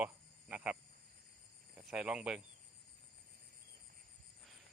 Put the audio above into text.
นะครับ ก็ใส่ลองเบิง